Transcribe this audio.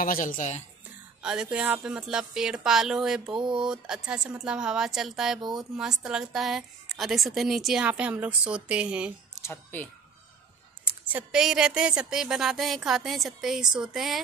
हवा चलता है। और देखो यहाँ पे मतलब पेड़ पालो है, बहुत अच्छा अच्छा मतलब हवा चलता है, बहुत मस्त लगता है। और देख सकते हैं नीचे यहाँ पे हम लोग सोते हैं, छत पे ही रहते हैं, छत पे ही बनाते हैं, खाते हैं, छत पे ही सोते हैं।